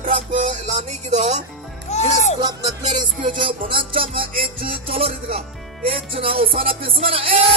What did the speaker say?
Ramp lani kido. US Club na clearance pio jo monan cham edge cholo ridga. Edge na osana pesmana.